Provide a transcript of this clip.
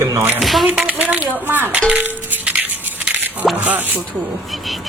ค็มน้อยอ่ะ ก็ไม่ต้องเยอะมากอะ พอแล้วก็ถูๆ